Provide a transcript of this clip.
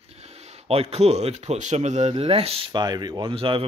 I could put some of the less favourite ones over